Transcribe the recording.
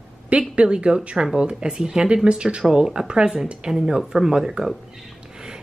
Big Billy Goat trembled as he handed Mr. Troll a present and a note from Mother Goat.